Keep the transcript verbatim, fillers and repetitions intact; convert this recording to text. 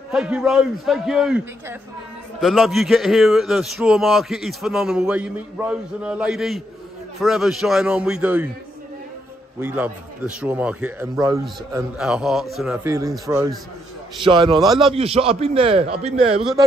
Thank you, Rose. Thank you. Be careful. The love you get here at the Straw Market is phenomenal. Where you meet Rose and her lady, forever shine on, we do. We love the Straw Market and Rose and our hearts and our feelings for Rose shine on. I love your shop. I've been there. I've been there. We've got no